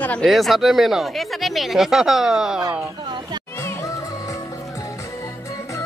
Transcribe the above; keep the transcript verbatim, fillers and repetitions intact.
এই চাতে মেইন আৰু। সেই চাতে মেইন।